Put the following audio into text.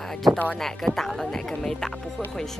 知道哪个打了，哪个没打，不会混淆。